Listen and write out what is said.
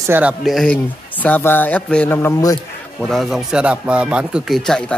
Xe đạp địa hình Sava SV550, một dòng xe đạp mà bán cực kỳ chạy tại.